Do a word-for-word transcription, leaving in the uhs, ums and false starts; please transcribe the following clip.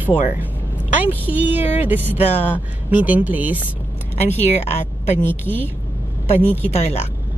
Four. I'm here. This is the meeting place. I'm here at Paniqui, Paniqui Tarlac.